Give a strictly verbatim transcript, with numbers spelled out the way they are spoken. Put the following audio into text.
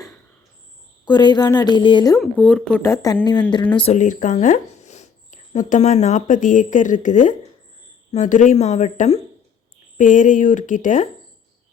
குறைவான அடியிலேயும் போர் போட்டால் தண்ணி வந்துடும்னு சொல்லியிருக்காங்க. மொத்தமாக நாற்பது ஏக்கர் இருக்குது. மதுரை மாவட்டம் பேரையூர்கிட்ட.